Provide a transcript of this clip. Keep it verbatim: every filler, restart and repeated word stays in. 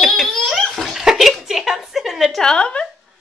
Are you dancing in the tub?